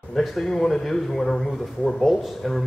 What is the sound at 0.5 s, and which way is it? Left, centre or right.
A man's voice, centre.